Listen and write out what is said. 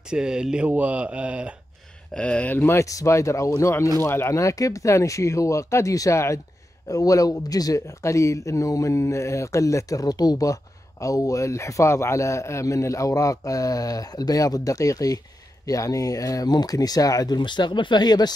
اللي هو ال mite spider أو نوع من أنواع العناكب. ثاني شيء هو قد يساعد ولو بجزء قليل انه من قلة الرطوبة أو الحفاظ على من الأوراق البياض الدقيقي، يعني ممكن يساعد بالمستقبل. فهي بس.